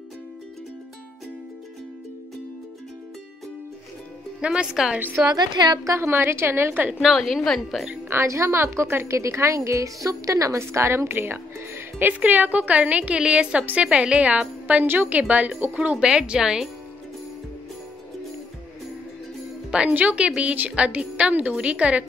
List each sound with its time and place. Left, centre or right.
4.4 s speech: centre
5.2 s a woman's voice: right
5.9 s a woman's voice: right
7.1 s a woman's voice: centre
8.1 s a woman's voice: right
12.1 s speech: right; by 16.6 s centre
19.7 s speech: centre